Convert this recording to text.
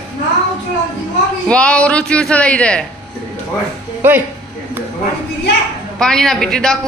वाह, रुचि उछलाई दे। ओए। पानी ना पीती डाकू।